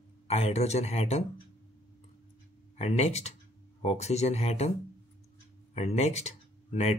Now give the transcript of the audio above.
hydrogen atom and next oxygen atom and next nitrogen.